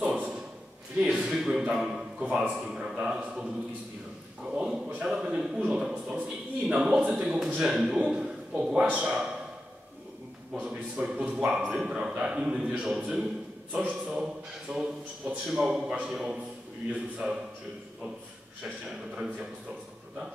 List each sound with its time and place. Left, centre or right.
0.0 s a sound: centre
2.2 s a man's voice: centre
4.5 s a man's voice: centre
10.6 s a man's voice: centre
18.9 s a man's voice: centre